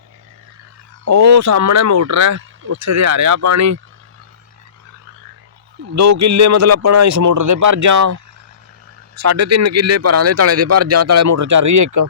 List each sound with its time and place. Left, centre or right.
1.0 s speech: right
5.9 s speech: right